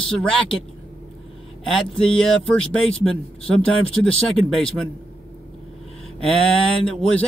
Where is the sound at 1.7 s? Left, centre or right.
Centre.